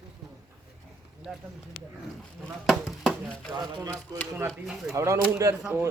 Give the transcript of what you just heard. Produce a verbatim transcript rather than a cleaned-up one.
আমরা হুন্ডার।